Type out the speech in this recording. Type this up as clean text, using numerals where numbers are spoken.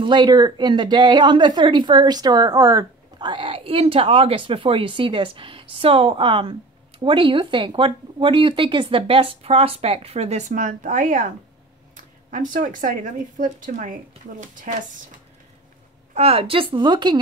Later in the day on the 31st or into August before you see this. So what do you think? What do you think is the best prospect for this month? I'm so excited. Let me flip to my little test. Just looking